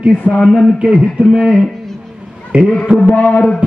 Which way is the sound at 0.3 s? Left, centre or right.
Centre.